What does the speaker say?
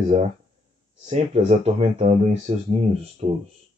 Sempre as atormentando em seus ninhos os tolos.